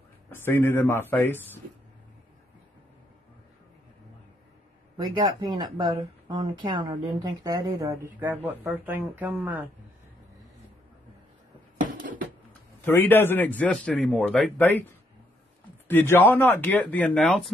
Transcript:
Seen it in my face. We got peanut butter on the counter. Didn't think that either. I just grabbed what first thing that come to mind. 3 doesn't exist anymore. They did y'all not get the announcement?